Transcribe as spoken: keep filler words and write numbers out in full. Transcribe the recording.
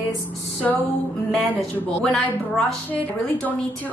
Is so manageable. When I brush it, I really don't need to